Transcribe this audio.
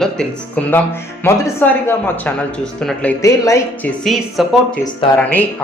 తెలుసుకుందాం. మొదటిసారిగా మా ఛానల్ చూస్తున్నట్లయితే లైక్ చేసి సపోర్ట్ చేస్తారని.